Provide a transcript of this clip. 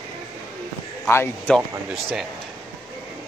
I don't understand.